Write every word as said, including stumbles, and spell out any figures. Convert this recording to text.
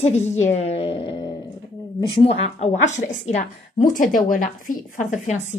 هذه مجموعة أو عشر أسئلة متداولة في فرض الفرنسية.